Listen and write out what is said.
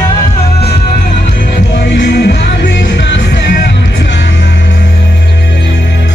For you, I bleed myself dry.